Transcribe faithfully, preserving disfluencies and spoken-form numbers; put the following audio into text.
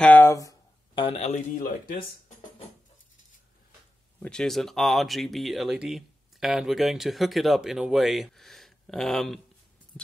Have an L E D like this, which is an R G B L E D, and we're going to hook it up in a way. Um,